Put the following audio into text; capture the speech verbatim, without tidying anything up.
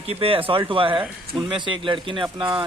लड़की पे असॉल्ट हुआ है, उनमें से एक लड़की ने अपना।